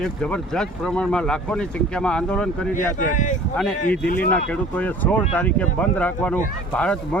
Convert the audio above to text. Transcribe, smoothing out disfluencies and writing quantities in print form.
એક જબરજસ્ત પ્રમાણમાં લાખોની સંખ્યામાં આંદોલન કરી રહ્યા છે અને એ દિલ્હીના ખેડૂતોએ 16 તારીખે બંધ રાખવાનું ભારત બંધ.